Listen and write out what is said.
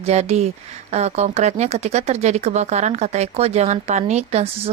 Jadi, konkretnya ketika terjadi kebakaran, kata Eko, jangan panik dan.